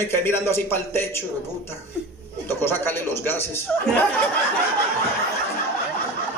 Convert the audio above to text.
Me quedé mirando así para el techo, de puta. Tocó sacarle los gases.